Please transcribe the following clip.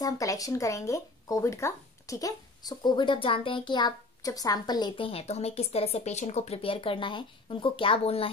हम कलेक्शन करेंगे कोविड का, ठीक है। सो कोविड आप जानते हैं कि आप जब सैंपल लेते हैं तो हमें किस तरह से पेशेंट को प्रिपेयर करना है, उनको क्या बोलना है।